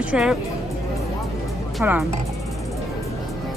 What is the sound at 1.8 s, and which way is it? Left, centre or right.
Speech, centre.